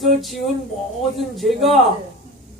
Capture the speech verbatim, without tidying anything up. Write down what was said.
지은 모든 죄가.